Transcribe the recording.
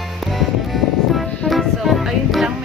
So, ayun lang.